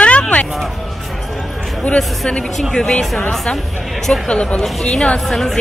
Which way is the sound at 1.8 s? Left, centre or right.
Centre.